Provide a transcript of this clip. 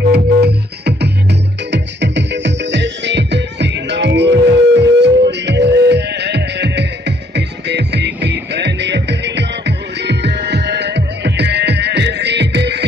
(no speech)